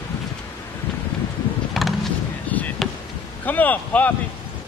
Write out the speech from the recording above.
Yeah, shit. Come on, Poppy.